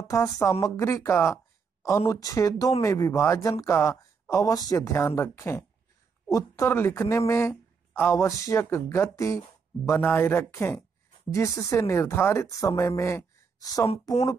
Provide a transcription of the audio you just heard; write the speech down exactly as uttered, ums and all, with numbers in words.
तथा सामग्री का अनुच्छेदों में विभाजन का अवश्य ध्यान रखें। उत्तर लिखने में आवश्यक गति बनाए रखें, जिससे निर्धारित समय में संपूर्ण।